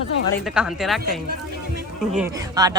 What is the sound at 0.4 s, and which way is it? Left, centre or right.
A woman's voice, centre.